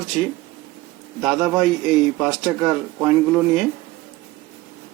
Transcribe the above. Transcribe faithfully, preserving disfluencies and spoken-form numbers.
করছি দাদাভাই এই পাঁচ টাকার কয়েনগুলো নিয়ে।